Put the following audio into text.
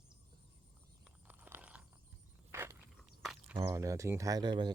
อ๋อเดี๋ยวทิ้งท้ายด้วยบรรย